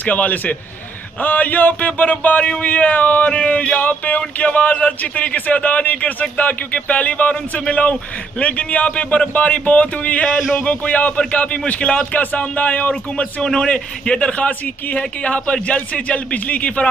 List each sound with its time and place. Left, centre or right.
0.0 s a man's voice: left